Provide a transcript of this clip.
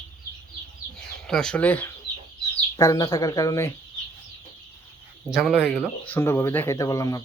তো আসলে কারেন্ট না থাকার কারণে ঝামেলা হয়ে গেল, সুন্দরভাবে দেখাইতে পারলাম না।